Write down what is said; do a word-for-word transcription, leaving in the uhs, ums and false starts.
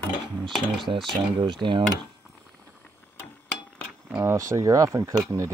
As soon as that sun goes down. Uh, so you're often cooking the